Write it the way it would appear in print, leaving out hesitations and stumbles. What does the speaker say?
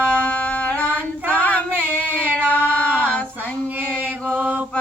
गोपाळांचा मेळा, संगे.